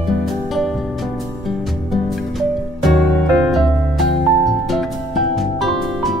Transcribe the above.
(no speech)